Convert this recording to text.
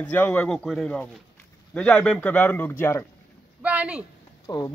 Yawo ay go koy day no abo. Déjà ay bay ma kabe araŋ do ga di araŋ. Baani. To.